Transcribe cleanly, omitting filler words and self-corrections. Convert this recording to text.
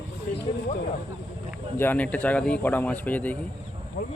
যা নেটটা চাকা দেখি কটা মাছ পেয়েছে দেখি।